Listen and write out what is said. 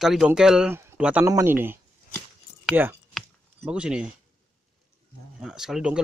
Sekali dongkel dua tanaman ini. Ya, bagus ini. Nah, sekali dongkel.